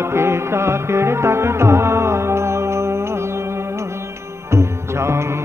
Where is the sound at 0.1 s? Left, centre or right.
Right.